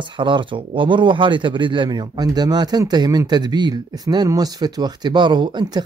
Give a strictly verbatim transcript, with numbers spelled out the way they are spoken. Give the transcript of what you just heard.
حرارته ومروحة لتبريد الألمنيوم. عندما تنتهي من تدبيل اثنان MOSFET واختباره، انتقل.